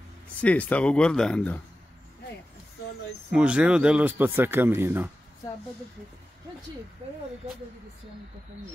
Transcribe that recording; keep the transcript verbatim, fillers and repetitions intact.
Sì, stavo guardando. Eh, solo il sabato. Museo dello Spazzacamino. Sabato. Oggi però ricordati che siamo in compagnia.